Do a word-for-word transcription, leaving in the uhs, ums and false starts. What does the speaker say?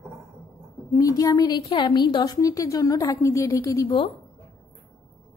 মিডিয়ামে রেখে আমি দশ মিনিটের জন্য ঢাকনি দিয়ে ঢেকে দিব।